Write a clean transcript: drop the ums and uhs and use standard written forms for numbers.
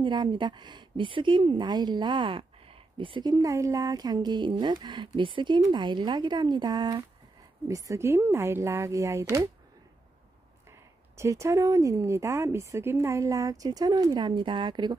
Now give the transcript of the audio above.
이랍니다. 미스김 라일락, 미스김 라일락 향기 있는 미스김 라일락이랍니다. 미스김 라일락 이 아이들 7,000원입니다. 미스김 라일락 7,000원이랍니다. 그리고